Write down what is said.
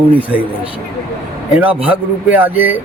થઈ રહી છે. એના ભાગરૂપે આજે